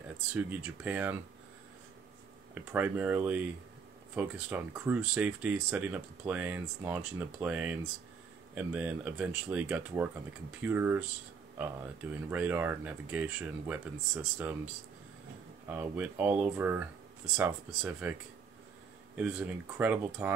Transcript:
Atsugi, Japan. I primarily focused on crew safety, setting up the planes, launching the planes, and then eventually got to work on the computers, doing radar, navigation, weapons systems. Went all over the South Pacific. It was an incredible time.